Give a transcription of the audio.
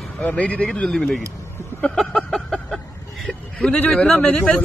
अगर नहीं जीतेगी तो जल्दी मिलेगी। तूने जो इतना मैनिफेस्ट।